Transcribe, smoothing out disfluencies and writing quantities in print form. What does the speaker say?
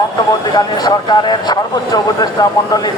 অন্তর্বর্তীকালীন সরকারের সর্বোচ্চ উপদেষ্টা মণ্ডলীর।